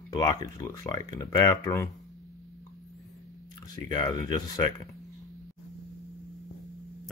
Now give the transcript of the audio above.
Blockage looks like in the bathroom. See you guys in just a second.